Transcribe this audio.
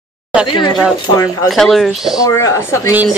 Talking about the colors or something. Mean.